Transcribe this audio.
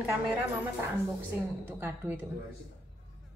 Kamera mama tak unboxing itu kado itu.